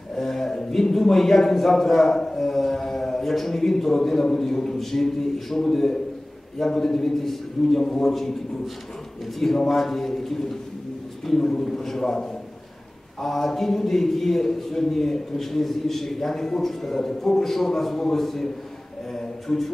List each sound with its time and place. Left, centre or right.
0.2 s a man's voice: centre
9.7 s a man's voice: centre
11.3 s a man's voice: centre
19.1 s a sound: centre